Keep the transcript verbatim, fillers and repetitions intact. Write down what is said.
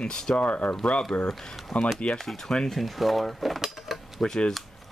And star are rubber, unlike the F C Twin controller, which is